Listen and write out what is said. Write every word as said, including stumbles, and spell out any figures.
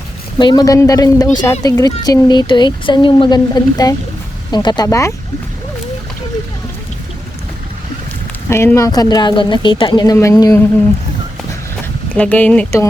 May maganda rin daw sa Ate Gretchen dito eh. Saan yung maganda, ante? Yung kataba? Ayan mga ka-dragon, nakita niyo naman yung lagay nitong.